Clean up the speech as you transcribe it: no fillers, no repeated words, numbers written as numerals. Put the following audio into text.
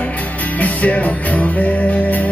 You said I'm coming.